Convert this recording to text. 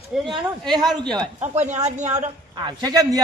એ ન્યાનું. એ સારું કહેવાય. કોઈ ન્યાવા જ નહીં આવતો. આવશે કેમ નહીં?